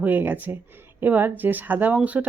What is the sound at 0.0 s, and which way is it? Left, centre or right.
Speech, right.